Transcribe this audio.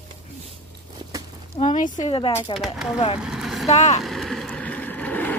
Let me see the back of it. Hold on. Stop.